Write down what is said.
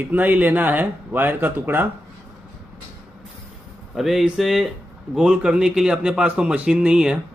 इतना ही लेना है वायर का टुकड़ा। अबे इसे गोल करने के लिए अपने पास तो मशीन नहीं है।